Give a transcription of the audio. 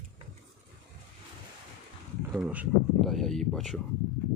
Хороша. Да, я її бачу.